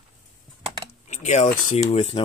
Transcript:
Galaxy with no